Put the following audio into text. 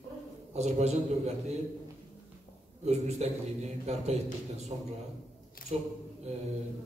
Azərbaycan dövləti öz müstəqilliyini bərpa etdikdən sonra çox.